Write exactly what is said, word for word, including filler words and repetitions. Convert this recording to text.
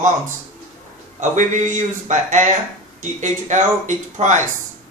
Amount. Uh, we will use by air, D H L Express.